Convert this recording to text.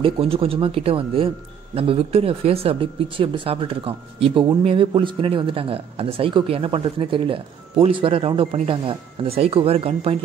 அப்படியே கொஞ்சம் கொஞ்சமாக கிட்ட வந்து நம்ம விக்டோரியா ஃபேஸை அப்படியே பிச்சு அப்படியே சாப்பிட்டுட்டு இருக்கோம். இப்போ உண்மையாகவே போலீஸ் பின்னாடி வந்துட்டாங்க. அந்த சைக்கோக்கு என்ன பண்ணுறதுனே தெரியல. போலீஸ் வேற ரவுண்ட் அப் பண்ணிட்டாங்க. அந்த சைக்கோ வேற கன் பாயிண்ட்ல.